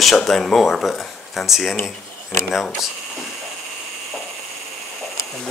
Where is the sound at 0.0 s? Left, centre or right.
Centre.